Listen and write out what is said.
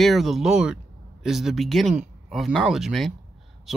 Fear of the Lord is the beginning of knowledge, man. So